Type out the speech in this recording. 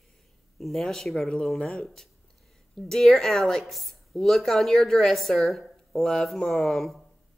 Now she wrote a little note. Dear Alex, look on your dresser. Love, Mom.